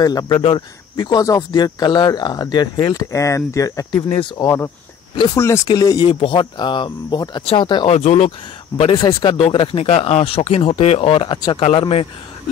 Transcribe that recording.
Labrador because of their colour, their health and their activeness और playfulness के लिए ये बहुत अच्छा होता है। और जो लोग बड़े साइज़ का डॉग रखने का शौकीन होते हैं और अच्छा कलर में।